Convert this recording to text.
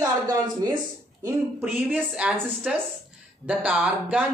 Organs means in previous ancestors that organ.